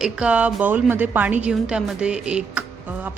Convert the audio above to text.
एका बाउलमध्ये पाणी घेऊन त्यामध्ये एक आपण